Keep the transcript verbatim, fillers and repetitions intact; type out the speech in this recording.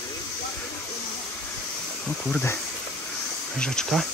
O kurde. Rzeczka.